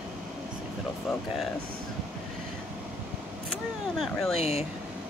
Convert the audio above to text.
Let's see if it'll focus. Not really.